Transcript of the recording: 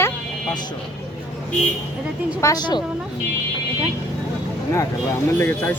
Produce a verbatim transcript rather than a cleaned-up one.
পাঁচশো। এটা তিনশো। পাঁচশো। এটা না খালা, আমার লেগে চারশো।